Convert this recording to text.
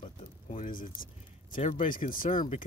But the point is, it's everybody's concern because.